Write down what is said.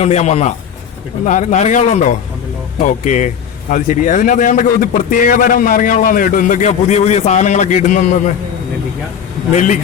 കൊണ്ട് ഞാൻ വന്നാ. നാരങ്ങ വെള്ളമുണ്ടോ? ഓക്കെ, അത് ശരി. അതിനകത്ത് ഏതാണ്ടൊക്കെ ഒരു പ്രത്യേകതരം നാരങ്ങ വെള്ളമാണെന്ന് കേട്ടു. എന്തൊക്കെയാ പുതിയ പുതിയ സാധനങ്ങളൊക്കെ ഇടുന്നെന്ന്. നെല്ലിക്ക.